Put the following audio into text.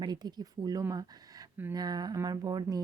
বাড়ি থেকে ফুলও আমার বর নিয়ে।